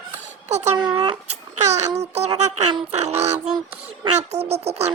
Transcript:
त्याच्यामुळं काय. आणि ते बघा, काम चालू आहे अजून, माती बिती. त्या.